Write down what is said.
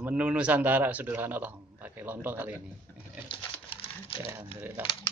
Menu Nusantara sederhana lah, pakai lontong kali ini. Ya, alhamdulillah.